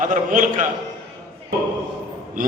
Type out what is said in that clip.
ಅದರ ಮೂಲಕ.